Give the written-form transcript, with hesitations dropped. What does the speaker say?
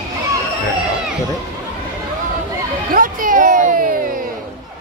그래? 그렇지.